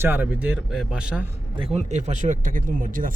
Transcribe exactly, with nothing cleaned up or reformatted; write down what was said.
আরবিদের বাসা। দেখুন, এই পাশেও একটা কিন্তু মসজিদ আছে।